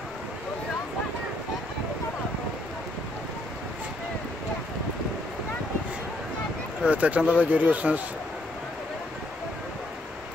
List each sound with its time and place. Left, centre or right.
6.8 s speech: centre